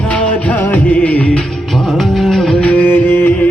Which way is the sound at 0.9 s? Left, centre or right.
Left.